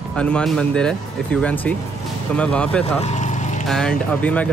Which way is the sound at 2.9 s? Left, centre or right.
Centre.